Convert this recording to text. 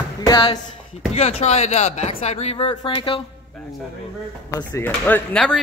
You guys, you gonna try it backside revert, Franco? Backside revert? Let's see it. Never.